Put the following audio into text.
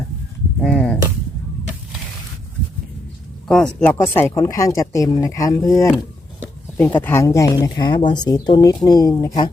ก็เราก็ใส่ค่อนข้างจะเต็มนะคะเพื่อน เป็นกระถางใหญ่นะคะ บอนสีต้นนิดนึงนะคะ